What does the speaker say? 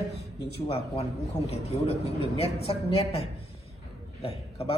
Những chú bà con cũng không thể thiếu được những đường nét sắc nét này. Đây các bác.